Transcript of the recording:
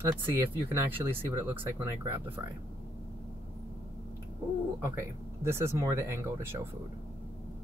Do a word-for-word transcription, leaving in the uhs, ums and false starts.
Let's see if you can actually see what it looks like when I grab the fry. Ooh, okay. This is more the angle to show food.